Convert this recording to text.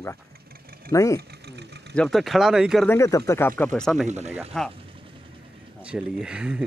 नहीं, जब तक खड़ा नहीं कर देंगे तब तक आपका पैसा नहीं बनेगा। हाँ। चलिए।